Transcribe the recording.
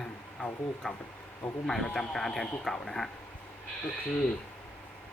เอาคู่เก่าเอาคู่ใหม่ประจำการแทนคู่เก่านะฮะ ก็คือ